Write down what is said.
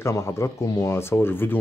مع حضراتكم واصور الفيديو.